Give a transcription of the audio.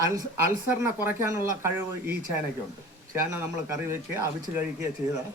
അൾസറിനെ കുറയ്ക്കാനുള്ള കഴിവ് ഈ ചേനയ്ക്കുണ്ട്. ചേന നമ്മൾ കറി വയ്ക്കുക, അവിച്ച് കഴിക്കുക ചെയ്താൽ.